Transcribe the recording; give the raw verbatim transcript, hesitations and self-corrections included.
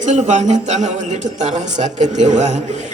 ಬಾಣೆತನ ಒಂದಿಟ್ಟು ತರಾಸ ಆಕತ್ಯವ್ವ.